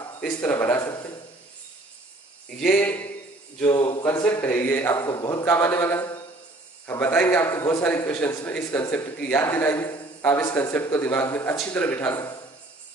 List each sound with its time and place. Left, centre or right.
0.2 s a man's voice: centre
2.6 s a man's voice: centre
3.6 s speech: centre
4.0 s a man's voice: centre